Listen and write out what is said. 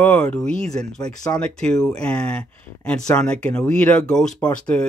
Reasons, like Sonic 2 and Sonic and Alita, Ghostbusters.